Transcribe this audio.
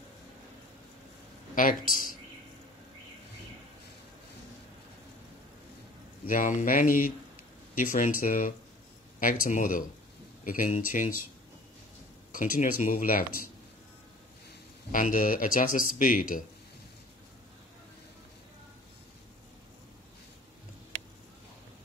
Act. There are many different act mode. You can change continuous move left and adjust speed.